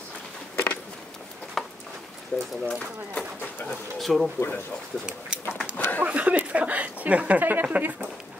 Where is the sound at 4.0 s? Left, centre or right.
Centre.